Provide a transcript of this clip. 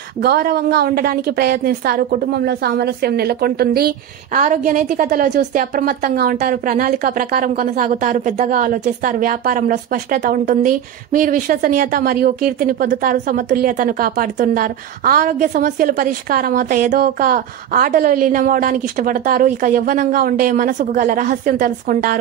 గౌరవంగా ఉండడానికి ప్రయత్నిస్తారు. కుటుంబంలో సామరస్యం నెలకొంటుంది. ఆరోగ్య నైతికతలో చూస్తే అప్రమత్తంగా ఉంటారు. ప్రణాళిక ప్రకారం కొనసాగుతారు. పెద్దగా ఆలోచిస్తారు. వ్యాపారంలో స్పష్టత ఉంటుంది. మీరు విశ్వసనీయత మరియు కీర్తిని పొందుతారు. సమతుల్యతను కాపాడుతున్నారు. ఆరోగ్య సమస్యలు పరిష్కారం అవుతాయి. ఏదో ఒక ఆటలో లీనమవడానికి ఇష్టపడతారు. ఇక యవ్వనంగా ఉండే మనసుకు గల రహస్యం తెలుసుకుంటారు.